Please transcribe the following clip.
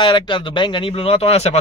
Direct, Benga, Niblu, Noto, se pa.